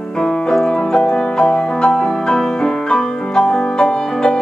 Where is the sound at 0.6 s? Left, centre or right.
Centre.